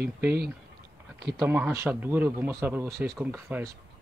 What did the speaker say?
Limpei. Aqui tá uma rachadura, eu vou mostrar para vocês como que faz.